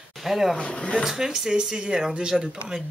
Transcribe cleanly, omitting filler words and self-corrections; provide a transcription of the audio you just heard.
Alors, le truc, c'est essayer, alors déjà de pas en mettre.